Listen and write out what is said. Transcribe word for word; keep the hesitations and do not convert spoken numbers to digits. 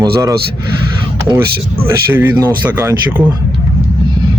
Зараз ось ще видно у стаканчику.